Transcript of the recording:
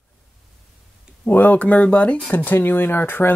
Welcome everybody, continuing our trend.